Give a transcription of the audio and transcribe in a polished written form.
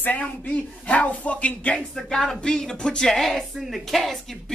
Sound B, how fucking gangster gotta be to put your ass in the casket, B.